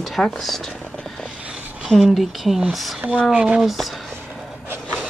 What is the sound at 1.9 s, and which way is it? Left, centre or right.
Speech, centre.